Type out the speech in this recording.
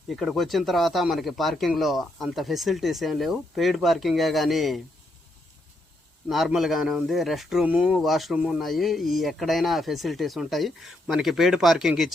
ఇక్కడికి వచ్చిన తర్వాత మనకి పార్కింగ్లో అంత ఫెసిలిటీస్ ఏం లేవు. పెయిడ్ పార్కింగే కానీ నార్మల్గానే ఉంది. Rest room, washroom ఉన్నాయి. ఈ ఎక్కడైనా ఫెసిలిటీస్ ఉంటాయి. మనకి పెయిడ్ పార్కింగ్.